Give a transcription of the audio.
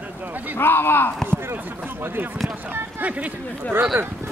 Право! Аккуратно.